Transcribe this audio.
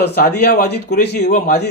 सादिया वाजिद कुरेशी व माजी.